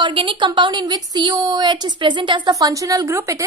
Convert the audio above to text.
Organic compound in which COOH is present as the functional group, it